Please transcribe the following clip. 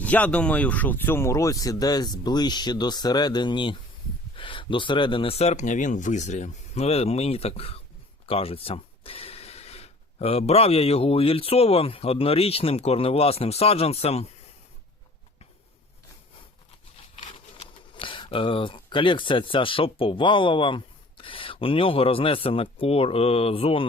Я думаю, що в цьому році десь ближче до середини серпня він визріє. Ну, мені так кажеться. Брав я його у Єльцова однорічним корневласним саджанцем. Колекція ця Шаповалова. У нього рознесена зона.